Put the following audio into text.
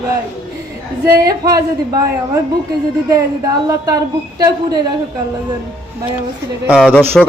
ভাই যে এ ফা যদি ভাই আমার বুকে যদি দেয়, যদি আল্লাহ তার বুকটা পুড়ে রাখুক, আল্লাহ জানে ভাই আমার ছেলেটা। দর্শক।